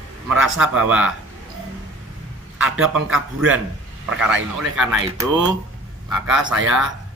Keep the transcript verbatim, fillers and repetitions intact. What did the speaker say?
Merasa bahwa ada pengkaburan perkara ini. Oleh karena itu, maka saya